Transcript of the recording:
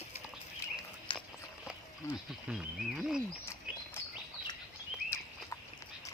อื้อหือ